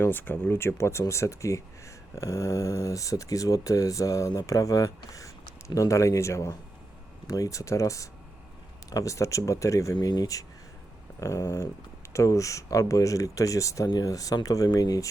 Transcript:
Śląska. Ludzie płacą setki, setki złotych za naprawę, no dalej nie działa. No i co teraz? A wystarczy baterię wymienić. To już albo jeżeli ktoś jest w stanie sam to wymienić.